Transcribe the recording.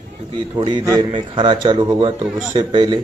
क्योंकि थोड़ी देर में खाना चालू होगा, तो उससे पहले।